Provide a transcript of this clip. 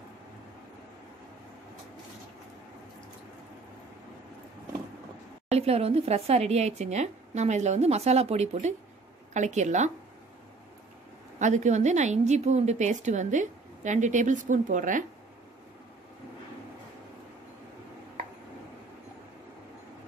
Cauliflower வந்து ஃப்ரெஷ்ஷாக ready ஆயிடுச்சுங்க. நம்ம இதில் வந்து மசாலா பொடி போட்டு கலக்கிடலாம். அதுக்கு வந்து நான் இஞ்சி பூண்டு பேஸ்ட்டு வந்து 2 டேபிள் ஸ்பூன் போடுறேன்.